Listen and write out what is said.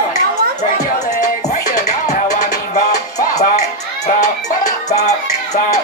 Break your legs. Break them. Now I be bop, bop, bop, bop, bop, bop.